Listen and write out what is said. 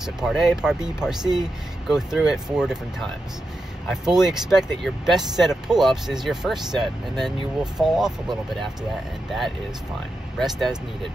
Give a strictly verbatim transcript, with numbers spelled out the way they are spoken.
So part A, part B, part C, go through it four different times. I fully expect that your best set of pull-ups is your first set, and then you will fall off a little bit after that, and that is fine. Rest as needed.